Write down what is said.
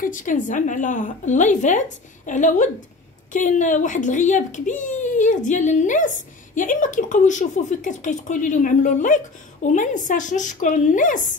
بقيتش كنزعم على اللايفات على ود كاين واحد الغياب كبير ديال الناس، يا اما كيبقاو يشوفوا فيك كتبقاي تقولي لهم عملوا like. وما ننساش نشكر الناس.